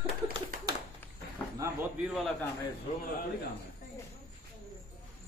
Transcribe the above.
ना, बहुत वीर वाला काम है, थोड़ा थोड़ी काम है।